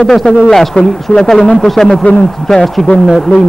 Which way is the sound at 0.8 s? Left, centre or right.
Left.